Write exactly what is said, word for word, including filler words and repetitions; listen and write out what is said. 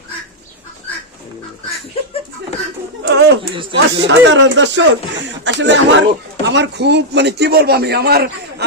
ও, অসাধারণ দর্শক, আসলে আমার আমার খুব মানে কি বলবো আমি আমার।